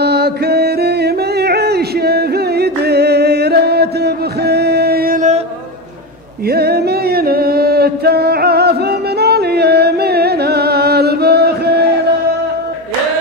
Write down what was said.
كريم يعيش في ديرة بخيل، يمين التعاف من اليمين البخيل.